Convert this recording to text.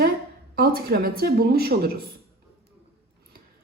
6 kilometre bulmuş oluruz.